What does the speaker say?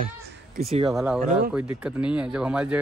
किसी का भला हो रहा है, कोई दिक्कत नहीं है। जब हमारी जगह।